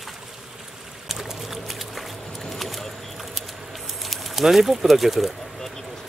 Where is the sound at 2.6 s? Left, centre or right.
Centre.